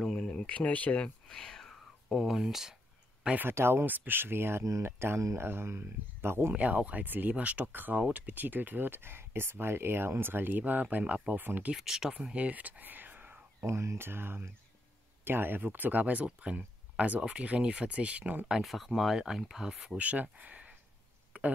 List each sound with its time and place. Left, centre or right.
0.0 s a sound: centre
0.3 s speech: left
1.3 s whispering: centre
2.0 s speech: centre
3.4 s speech: right
3.8 s speech: right
4.6 s speech: right
6.5 s speech: right
11.7 s speech: centre
12.1 s whispering: right
13.7 s speech: right
18.6 s speech: centre
20.0 s speech: right
21.3 s a sound: right